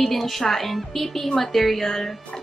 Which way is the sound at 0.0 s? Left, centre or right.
Centre.